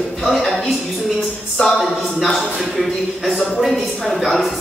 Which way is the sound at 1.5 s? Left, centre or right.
Centre.